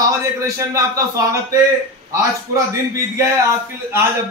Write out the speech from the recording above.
Creation में आपका स्वागत है। आज पूरा दिन बीत गया है। आज।